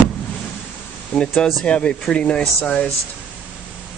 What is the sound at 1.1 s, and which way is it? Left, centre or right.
Speech, left.